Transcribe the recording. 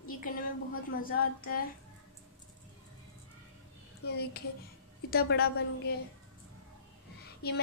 ये करने में बहुत मज़ा आता है। ये देखिए कितना बड़ा बन गया है। ये।